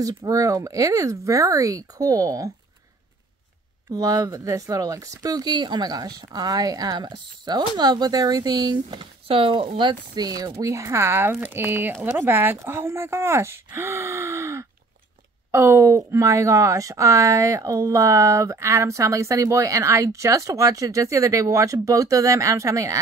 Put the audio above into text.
Broom. It is very cool. Love this little like spooky. Oh my gosh. I am so in love with everything. So let's see. We have a little bag. Oh my gosh. Oh my gosh. I love Addams Family, Sonny Boy. And I just watched it just the other day. We watched both of them, Addams Family and